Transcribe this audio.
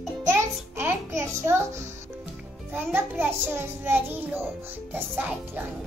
It tells air pressure. When the pressure is very low, the cyclone.